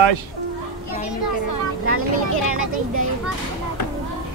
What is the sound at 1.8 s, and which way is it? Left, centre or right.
Vehicle, right.